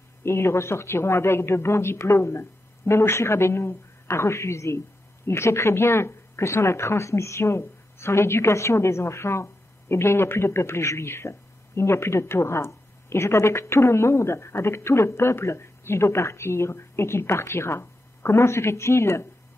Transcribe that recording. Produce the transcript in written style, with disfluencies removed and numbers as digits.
Et ils ressortiront avec de bons diplômes. Mais Moshe Rabbeinu a refusé. Il sait très bien que sans la transmission, sans l'éducation des enfants, eh bien il n'y a plus de peuple juif, il n'y a plus de Torah. Et c'est avec tout le monde, avec tout le peuple qu'il veut partir et qu'il partira. Comment se fait-il?